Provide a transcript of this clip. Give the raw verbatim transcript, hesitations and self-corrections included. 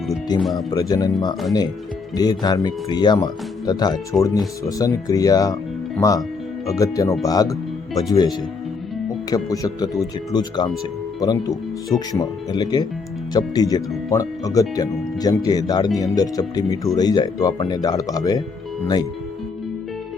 વૃદ્ધિમાં, પ્રજનનમાં અને દેહધાર્મિક ક્રિયામાં તથા છોડની શ્વસન ક્રિયામાં અગત્યનો ભાગ ભજવે છે. મુખ્ય પોષક તત્વો જેટલું જ કામ છે, પરંતુ સૂક્ષ્મ એટલે કે ચપટી જેટલું પણ અગત્યનું. જેમ કે દાળની અંદર ચપટી મીઠું રહી જાય તો આપણને દાળ ભાવે નહીં.